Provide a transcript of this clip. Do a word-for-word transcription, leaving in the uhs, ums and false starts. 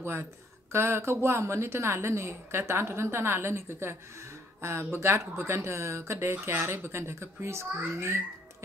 Gwat ka ka gwa mani tana lani ka tan to tana lani ka ka begat ku bekanta ka daycare, bekanta ka preschool ni.